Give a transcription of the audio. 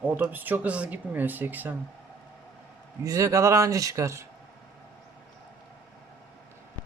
Otobüs çok hızlı gitmiyor, 80. 100'e kadar anca çıkar.